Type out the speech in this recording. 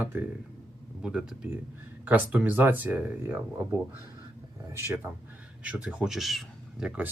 Буде тобі кастомізація або ще там, що ти хочеш якось.